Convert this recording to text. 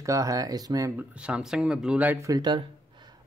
का है इसमें सैमसंग में blue light filter.